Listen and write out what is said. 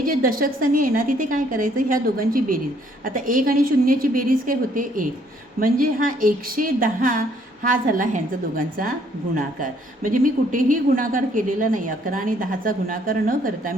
जे दशकस्थानी आहे ना, तिथे काय करायचं? ह्या दोघांची बेरीज. आता 1 आणि 0ची बेरीज काय होते? 1. म्हणजे हा 110 हा झाला ह्यांचा दोघांचा गुणाकार. म्हणजे मी कुठेही गुणाकार केलेला नाही. 11 आणि 10चा गुणाकार न करता.